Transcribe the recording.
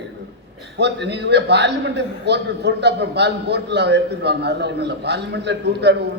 Court நீங்கள் போய் parliament court சொல்லிட்டு அப்புறம் பார்லிமெண்ட் கோர்ட்டில் எடுத்துக்கிடுவாங்க. அதெல்லாம் ஒன்றும் இல்லை. பார்லிமெண்ட்டில் 2/3.